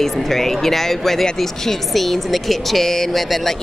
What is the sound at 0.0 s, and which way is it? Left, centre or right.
Speech, centre.